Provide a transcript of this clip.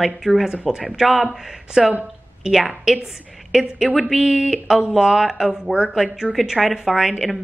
Like Drew has a full-time job. So yeah, it would be a lot of work. Like Drew could try to find an